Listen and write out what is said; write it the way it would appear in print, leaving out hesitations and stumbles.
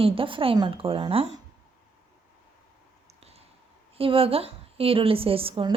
ನೀಟಾಗಿ ಫ್ರೈ ಮಾಡ್ಕೊಳ್ಳೋಣ. ಇವಾಗ ಈರುಳ್ಳಿ ಸೇರಿಸ್ಕೊಂಡು.